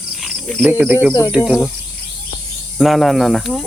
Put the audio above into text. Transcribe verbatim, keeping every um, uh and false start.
দেখে দেখে বুদ্ধি তোলো। না না না না।